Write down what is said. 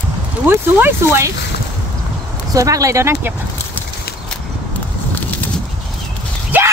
อุ้ยสวยสวย สวยมากเลยเดี๋ยวนั่งเก็บ